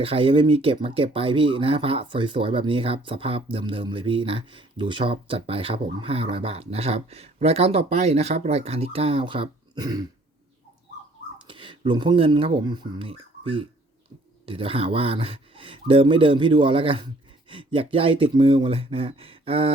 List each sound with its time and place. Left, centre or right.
0.0 s speech: right
11.4 s speech: right